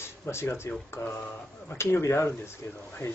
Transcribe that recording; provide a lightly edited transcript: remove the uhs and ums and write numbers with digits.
4月4日、金曜日であるんですけど、平